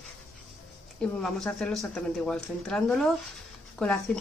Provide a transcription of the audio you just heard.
Y vamos a hacerlo exactamente igual, centrándolo con la cinta.